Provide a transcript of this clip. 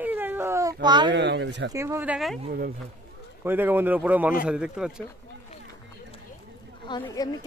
কিভাবে দেখায়? কই দেখো বন্ধুরা, উপরে মানুষ আছে, দেখতে পাচ্ছ? এমনি।